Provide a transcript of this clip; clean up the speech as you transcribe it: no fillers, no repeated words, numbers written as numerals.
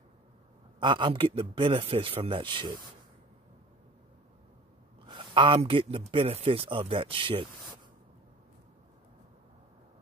I'm getting the benefits from that shit. I'm getting the benefits of that shit.